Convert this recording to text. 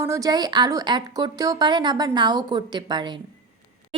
অনুযায়ী আলু অ্যাড করতেও পারেন, আবার নাও করতে পারেন।